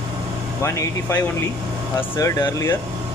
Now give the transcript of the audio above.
185 only, as said earlier.